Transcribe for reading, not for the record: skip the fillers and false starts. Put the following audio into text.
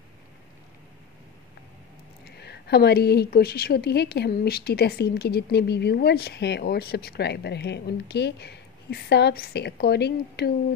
हमारी यही कोशिश होती है कि हम मिष्टी तहसीन के जितने भी व्यूअर्स हैं और सब्सक्राइबर हैं उनके हिसाब से अकॉर्डिंग टू।